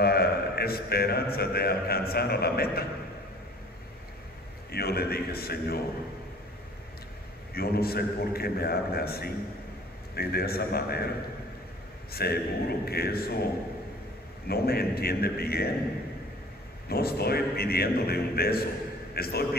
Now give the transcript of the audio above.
Esperanza de alcanzar a la meta. Y yo le dije: Señor, yo no sé por qué me habla así y de esa manera. Seguro que eso no me entiende bien. No estoy pidiéndole un beso, estoy